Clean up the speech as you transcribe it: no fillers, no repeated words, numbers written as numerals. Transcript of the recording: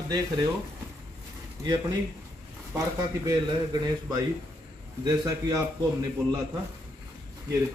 देख रहे हो ये अपनी पारका की बेल है गणेश भाई, जैसा कि आपको हमने बोला था। ये देखो।